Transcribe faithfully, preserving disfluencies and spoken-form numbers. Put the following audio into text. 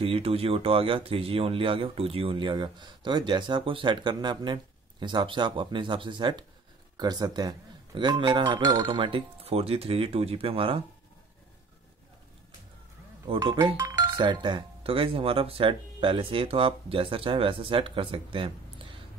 Three G two G auto आ गया, three G only आ गया, to ji only आ गया। तो जैसे आपको सेट करना है अपने हिसाब से, आप अपने हिसाब से सेट कर सकते हैं। तो गाइस मेरा यहाँ पे automatic four G three G two G पे हमारा ऑटो पे सेट है। तो गाइस हमारा सेट पहले से ही है, तो आप जैसा चाहे वैसा सेट कर सकते हैं।